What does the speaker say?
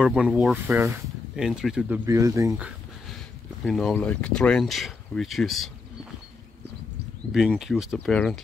Urban warfare, entry to the building, you know, like trench, which is being used apparently.